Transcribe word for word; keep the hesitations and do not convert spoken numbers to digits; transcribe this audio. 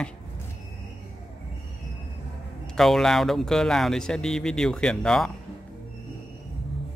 Cầu nào, động cơ nào thì sẽ đi với điều khiển đó.